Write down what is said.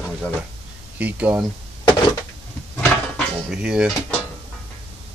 I got a heat gun over here.